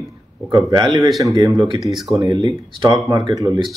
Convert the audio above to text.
ఒక వాల్యుయేషన్ గేమ్లోకి తీసుకొని వెళ్ళి స్టాక్ మార్కెట్లో లిస్ట్.